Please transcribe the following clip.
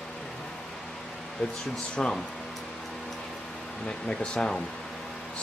It should strum, make a sound.